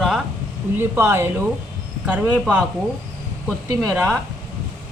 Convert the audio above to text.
ఉల్లిపాయలు, కరివేపాకు, కొత్తిమీర.